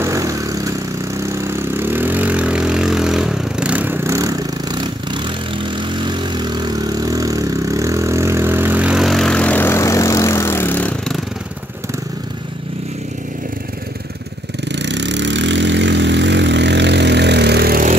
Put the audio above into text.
(no speech)